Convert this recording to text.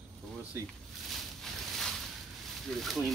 But we'll see. Get it cleaned.